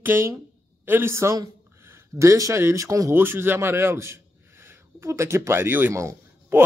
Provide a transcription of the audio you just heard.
Quem eles são. Deixa eles com roxos e amarelos. Puta que pariu, irmão.